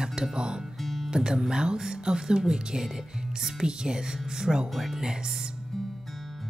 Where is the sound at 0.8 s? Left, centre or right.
Centre.